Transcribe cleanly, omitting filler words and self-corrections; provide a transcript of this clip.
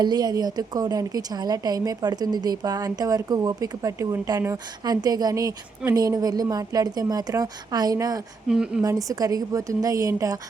మళ్ళీ అది అతుక్కోవడానికి చాలా టైమే పడుతుంది దీప. అంతవరకు ఓపిక పట్టి ఉంటాను. అంతేగాని నేను వెళ్ళి మాట్లాడితే మాత్రం ఆయన మనసు కరిగిపోతుందా ఏంటా?